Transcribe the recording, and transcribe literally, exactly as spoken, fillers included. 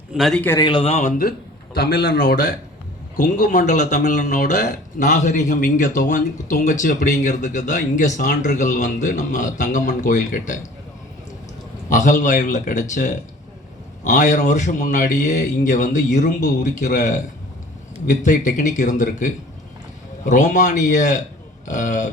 நதிக்கரையில் தான் வந்து தமிழனோட, கொங்கு மண்டல தமிழனோட நாகரிகம் இங்கே துவ துவங்குச்சு அப்படிங்கிறதுக்கு தான் இங்கே சான்றுகள் வந்து நம்ம தங்கம்மன் கோயில் கிட்ட அகழ்வாய்வில் கிடைச்ச ஆயிரம் வருஷம் முன்னாடியே இங்கே வந்து இரும்பு உரிக்கிற வித்தை டெக்னிக் இருந்திருக்கு. ரோமானிய.